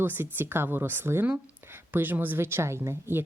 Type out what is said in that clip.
Досить цікаву рослину пижмо звичайне,